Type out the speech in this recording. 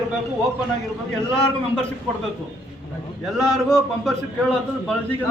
ಇರಬೇಕು, ಓಪನ್ ಆಗಿರ್ಬೇಕು, ಎಲ್ಲರಿಗೂ ಮೆಂಬರ್ಶಿಪ್ ಕೊಡಬೇಕು. ಎಲ್ಲರಿಗೂ ಮೆಂಬರ್ಶಿಪ್ ಕೇಳೋದು ಬಳಜಿಗೆ.